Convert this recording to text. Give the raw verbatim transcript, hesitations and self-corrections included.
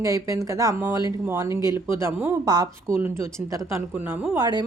అయిపోయింది కదా, అమ్మ వాళ్ళ ఇంటికి మార్నింగ్ వెళ్ళిపోదాము పాప స్కూల్ నుంచి వచ్చిన తర్వాత అనుకున్నాము. వాడేమో.